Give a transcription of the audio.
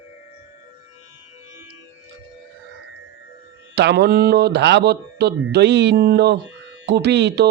তামন্য ধাবত্তদৈন্য কুপিত।